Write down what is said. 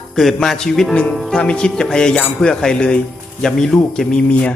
เกิดมาชีวิตหนึ่งถ้าไม่คิดจะพยายามเพื่อใครเลย อย่ามีลูกอย่ามีเมีย